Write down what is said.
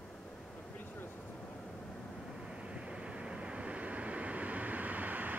I'm pretty sure it's just too hot.